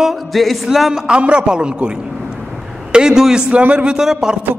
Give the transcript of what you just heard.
যে ইসলাম আমরা পালন করি। এই দুই ইসলামের ভিতরে পার্থক্য।